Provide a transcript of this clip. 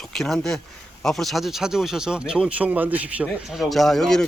좋긴 한데 앞으로 자주 찾아오셔서 좋은 추억 만드십시오. 네, 찾아오겠습니다. 자, 여기는.